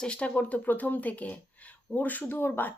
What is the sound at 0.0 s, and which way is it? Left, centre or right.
A woman's voice, left.